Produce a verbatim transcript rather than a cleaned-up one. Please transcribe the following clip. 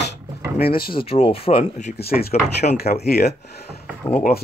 I mean, this is a drawer front. As you can see, it's got a chunk out here. And what we'll have to